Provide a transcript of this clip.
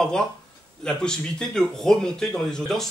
Avoir la possibilité de remonter dans les autres.